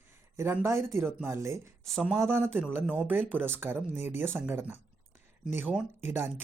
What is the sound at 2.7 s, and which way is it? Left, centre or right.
Speech, right.